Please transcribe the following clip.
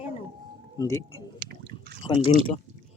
Hindi. Kwan din to.